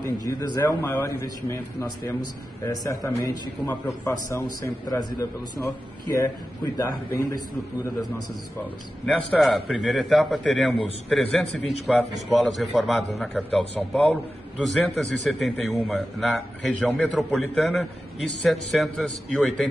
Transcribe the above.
Atendidas. É o maior investimento que nós temos, certamente com uma preocupação sempre trazida pelo senhor, que é cuidar bem da estrutura das nossas escolas. Nesta primeira etapa, teremos 324 escolas reformadas na capital de São Paulo, 271 na região metropolitana e 780.